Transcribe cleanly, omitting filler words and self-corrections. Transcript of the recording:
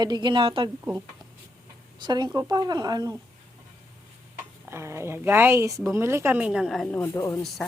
Di ginhatag ko. Siring ko parang ano. Ay, guys, bumili kami ng ano doon sa